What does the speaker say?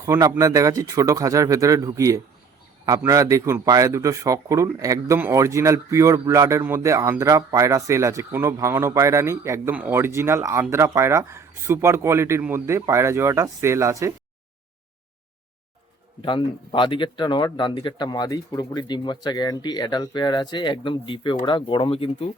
এখন আপনার দেখাচ্ছি ছোট খাঁচার ভেতরে ঢুকিয়ে। আপনারা দেখুন, পায়রা দুটো শখ করুন। একদম অরিজিনাল পিওর ব্লাডের মধ্যে আন্ধ্রা পায়রা সেল আছে, কোনো ভাঙানো পায়রা নেই, একদম অরিজিনাল আন্ধ্রা পায়রা, সুপার কোয়ালিটির মধ্যে পায়রা জোড়াটা সেল আছে। বাঁ দিকেরটা নর, ডান দিকেরটা মাদি, পুরোপুরি ডিম বাচ্চা guarantee, adult pair আছে, একদম ডিপে ওরা গরমে কিন্তু।